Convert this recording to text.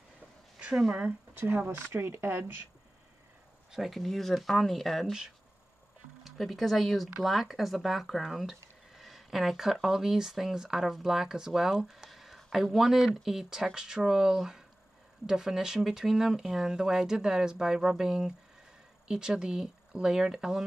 trimmer to have a straight edge so I could use it on the edge. But because I used black as the background and I cut all these things out of black as well, I wanted a textural definition between them, and the way I did that is by rubbing each of the layered elements.